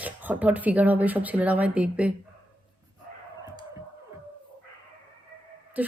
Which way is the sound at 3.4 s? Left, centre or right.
Centre.